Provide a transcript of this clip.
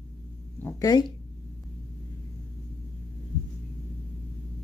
¿Ok?